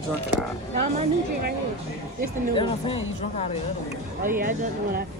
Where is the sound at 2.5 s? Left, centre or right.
Centre.